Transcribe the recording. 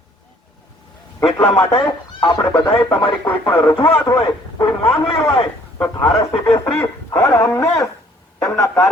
એટલા માટે આપણે બધાએ તમારી કોઈ પણ રજૂઆત હોય, કોઈ માંગણી હોય તો ધારાસભ્યશ્રી હર હંમેશ એમના.